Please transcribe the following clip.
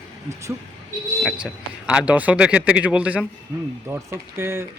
ইচ্ছুক। আচ্ছা, আর দর্শকদের ক্ষেত্রে কিছু বলতে চান? দর্শককে।